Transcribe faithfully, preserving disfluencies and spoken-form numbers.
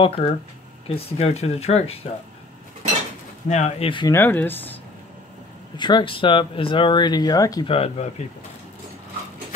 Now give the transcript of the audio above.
Walker gets to go to the truck stop. Now, if you notice, the truck stop is already occupied by people.